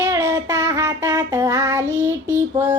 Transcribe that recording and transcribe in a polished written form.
खेळता हातात आली टीप.